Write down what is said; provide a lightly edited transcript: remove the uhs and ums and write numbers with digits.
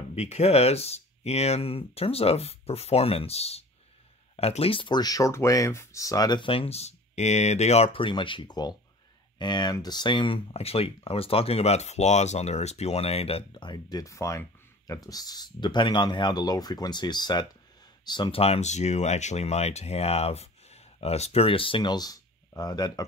Because in terms of performance, at least for shortwave side of things, they are pretty much equal. And the same, actually, I was talking about flaws on the RSP1A that I did find that depending on how the low frequency is set, sometimes you actually might have spurious signals that